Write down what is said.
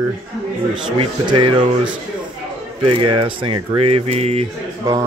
Ooh, sweet potatoes, big ass thing of gravy,